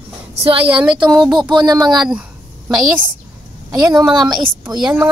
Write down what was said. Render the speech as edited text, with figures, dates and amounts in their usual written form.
So ayan, may tumubo po na mga mais. Ayan oh, mga mais po yan. Mga